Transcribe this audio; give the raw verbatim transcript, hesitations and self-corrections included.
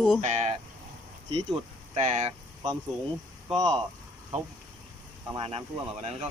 แต่ ชี้จุดแต่ความสูงก็เขา ประมาณน้ำท่วมอะวันนั้นก็